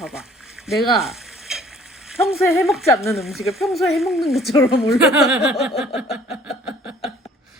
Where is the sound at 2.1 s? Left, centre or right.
Centre.